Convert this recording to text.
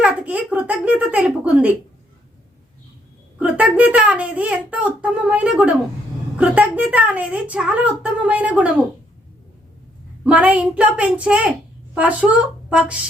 జాతికి కృతజ్ఞత తెలుపుకుంది. కృతజ్ఞత అనేది ఎంతో ఉత్తమమైన గుణము. కృతజ్ఞత అనేది చాలా ఉత్తమమైన గుణము. మన ఇంట్లో పెంచే పశు పక్షి.